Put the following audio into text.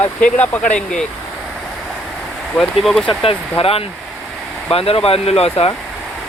खेकडा पकडेंगे. वरती बघू शकता, धरण बांधारो बांधलेलो असा.